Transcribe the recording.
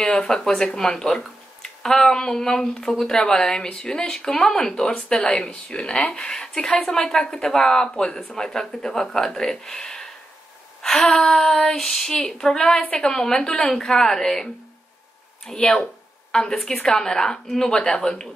Fac poze când mă întorc. M-am făcut treaba la emisiune și când m-am întors de la emisiune, zic hai să mai trag câteva poze, să mai trag câteva cadre. Și problema este că în momentul în care eu am deschis camera, nu bătea vântul.